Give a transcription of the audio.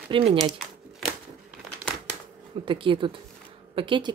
Применять. Вот такие тут пакетики.